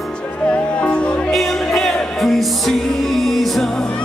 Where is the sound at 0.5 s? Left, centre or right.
Centre.